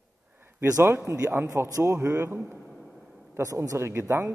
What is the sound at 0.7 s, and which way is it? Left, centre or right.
Speech, right.